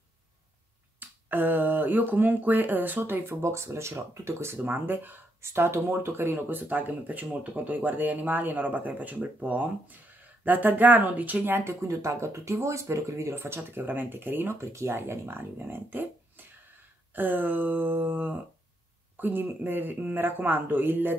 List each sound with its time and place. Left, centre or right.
0.9 s speech: right
5.4 s speech: right
11.9 s speech: right